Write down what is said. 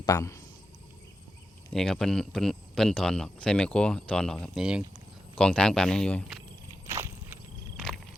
ปาล์ม นี่ครับเพิ่นถอนออกใส่แมคโครถอนออกครับนี่ยัง กองทางปาล์มยังอยู่